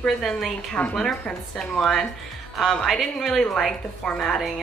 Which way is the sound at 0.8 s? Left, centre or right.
Left.